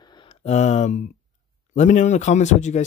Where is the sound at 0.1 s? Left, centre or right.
Left.